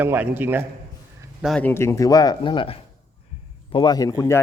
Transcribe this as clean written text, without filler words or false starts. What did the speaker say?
จังหวะจริงๆนะ ได้จริง ๆ ถือว่านั่นแหละ เพราะว่าเห็นคุณยาย